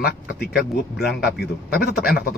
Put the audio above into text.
ketika gue berangkat gitu. Tapi tetap enak, tetap.